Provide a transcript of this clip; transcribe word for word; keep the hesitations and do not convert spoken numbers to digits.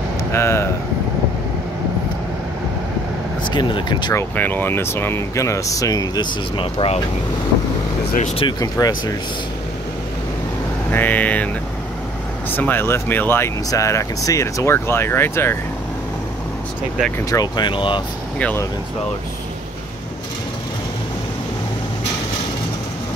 Uh, let's get into the control panel on this one. I'm gonna assume this is my problem because there's two compressors and somebody left me a light inside. I can see it. It's a work light right there. Let's take that control panel off. You gotta love installers.